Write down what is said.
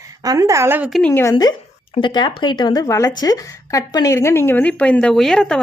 அந்த அளவுக்கு நீங்கள் வந்து இந்த கேப் ஹைட்டை வந்து வளைச்சி கட் பண்ணிடுங்க. நீங்கள் வந்து இப்போ இந்த உயரத்தை